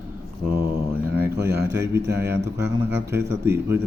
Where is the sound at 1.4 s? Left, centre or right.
Right.